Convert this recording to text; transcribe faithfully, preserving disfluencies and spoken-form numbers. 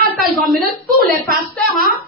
Ans, ils ont mené tous les pasteurs, hein.